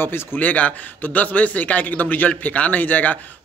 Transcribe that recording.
Office खुलेगा तो 10 बजे से एकाएक एकदम रिजल्ट फेंका नहीं जाएगा।